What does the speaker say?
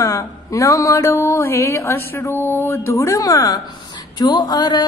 ન મળો હે અશ્રુ ધૂળમાં, જો.